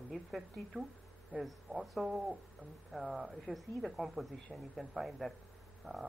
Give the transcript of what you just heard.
Liv 52 is also, if you see the composition, you can find that